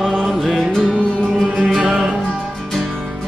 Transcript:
Alleluia.